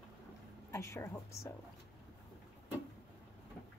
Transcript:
I sure hope so.